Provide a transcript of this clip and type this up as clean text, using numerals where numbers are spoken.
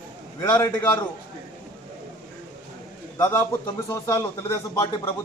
వీరారెడ్డి గారు దాదాపు 9 సంవత్సరాలు తెలుగుదేశం పార్టీ ప్రభుత్వం.